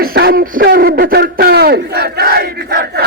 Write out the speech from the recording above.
শামসের বিচার চাই।